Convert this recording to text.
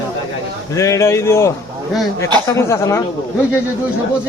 এটা এই দিও, কাঁচামরিচ আছে না? 2 কেজি 225।